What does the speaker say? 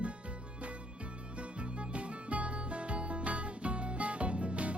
(no speech)